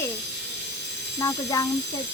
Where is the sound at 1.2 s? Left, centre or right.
Centre.